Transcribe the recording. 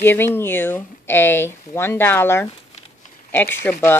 Giving you a $1 extra buck.